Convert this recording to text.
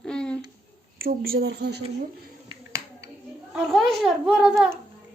Aynen. Çok güzel arkadaşlar bu. Arkadaşlar bu arada.